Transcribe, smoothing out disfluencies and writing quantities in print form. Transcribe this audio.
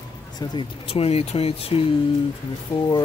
17, 20, 22, 24.